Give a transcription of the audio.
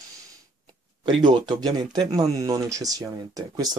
Ridotte ovviamente, ma non eccessivamente. Questa